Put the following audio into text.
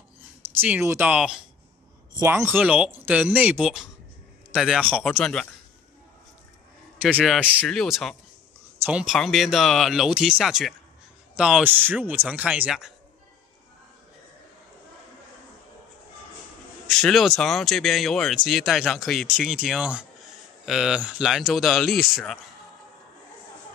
进入到黄鹤楼的内部，带大家好好转转。这是16层，从旁边的楼梯下去，到15层看一下。16层这边有耳机戴上，可以听一听，兰州的历史。